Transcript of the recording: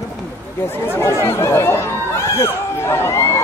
Yes.